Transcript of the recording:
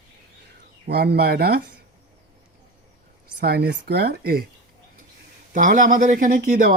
One minus sine square A। তাহলে আমাদের এখানে কি দেওয়া?